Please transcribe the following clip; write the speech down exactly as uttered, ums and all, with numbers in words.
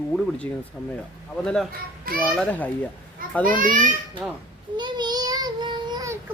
ചൂട് പിടിച്ചിരിക്കുന്ന സമയമാണ്. താപനില വളരെ ഹൈയാണ്. അതുകൊണ്ട് ഈ ആ.